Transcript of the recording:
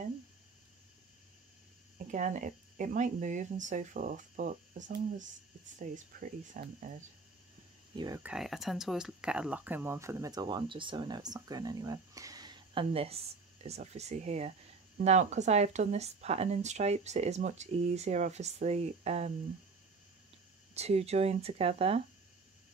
Again, it might move and so forth, but as long as it stays pretty centered, you're okay. I tend to always get a locking one for the middle one, just so I know it's not going anywhere. And this is obviously here. Now, because I have done this pattern in stripes, it is much easier, obviously, to join together.